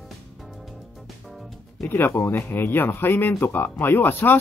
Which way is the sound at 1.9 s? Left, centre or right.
Left.